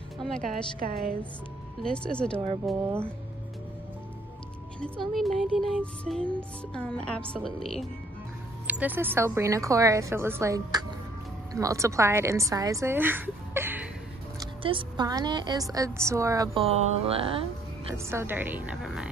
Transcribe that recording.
Oh my gosh, guys, this is adorable. And it's only 99 cents. Absolutely. This is so Brinacore if it was like multiplied in sizes. This bonnet is adorable. It's so dirty, never mind.